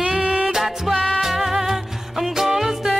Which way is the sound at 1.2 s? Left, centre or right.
Centre.